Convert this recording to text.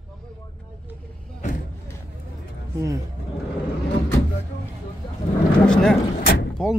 Mashina.